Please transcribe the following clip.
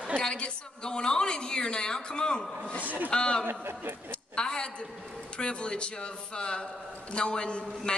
Got to get something going on in here now. Come on. I had the privilege of knowing